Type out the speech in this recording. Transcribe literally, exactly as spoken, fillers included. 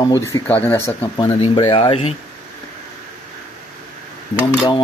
Modificada nessa campana de embreagem. Vamos dar uma